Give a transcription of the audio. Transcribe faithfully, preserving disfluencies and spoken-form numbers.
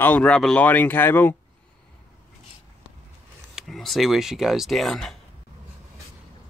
Old rubber lighting cable. We'll see where she goes down.